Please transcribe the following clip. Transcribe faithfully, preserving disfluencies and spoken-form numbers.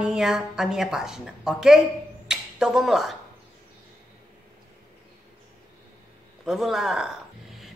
Minha, a minha página, ok? Então vamos lá. Vamos lá.